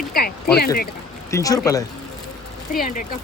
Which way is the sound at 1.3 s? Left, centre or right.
Centre.